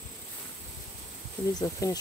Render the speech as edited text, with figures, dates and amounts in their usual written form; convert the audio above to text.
So these are finished.